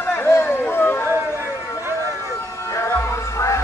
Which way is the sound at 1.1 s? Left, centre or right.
Right.